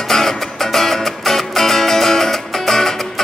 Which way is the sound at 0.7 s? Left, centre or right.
Centre.